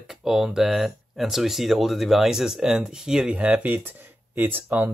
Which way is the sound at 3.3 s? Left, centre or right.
Right.